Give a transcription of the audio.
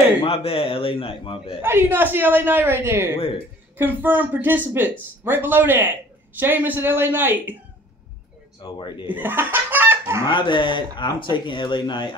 My bad, LA Knight. My bad. How do you not see LA Knight right there? Where? Confirmed participants. Right below that. Sheamus and LA Knight. Oh, right there. My bad. I'm taking LA Knight.